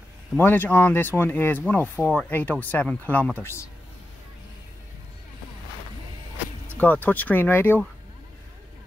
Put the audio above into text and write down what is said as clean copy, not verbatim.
The mileage on this one is 104,807 kilometers. It's got a touchscreen radio.